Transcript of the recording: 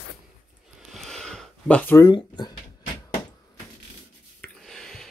Bathroom.